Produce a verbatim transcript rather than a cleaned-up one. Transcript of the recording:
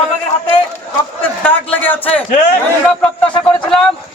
হাতে রক্তের দাগ লেগে আছে। আমরা প্রত্যাশা করেছিলাম।